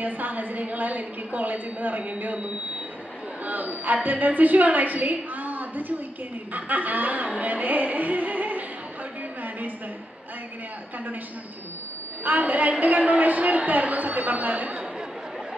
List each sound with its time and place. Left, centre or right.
0.0 s a woman's voice: right
6.5 s music: right
12.3 s a woman's voice: right